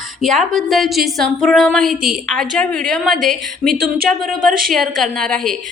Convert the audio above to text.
याबद्दलची संपूर्ण माहिती आज या व्हिडिओमध्ये मी तुमच्याबरोबर शेअर करणार आहे.